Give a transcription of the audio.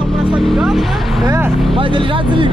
Tá ligado, né? É, mas ele já desligou.